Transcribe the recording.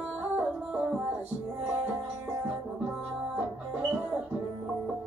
(no speech)